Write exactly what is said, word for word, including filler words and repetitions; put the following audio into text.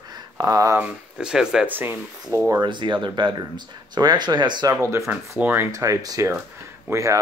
Um, this has that same floor as the other bedrooms. So we actually have several different flooring types here. We have